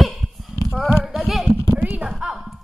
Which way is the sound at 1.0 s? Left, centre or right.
Centre.